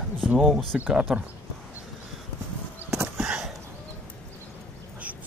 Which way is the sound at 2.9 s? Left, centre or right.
Right.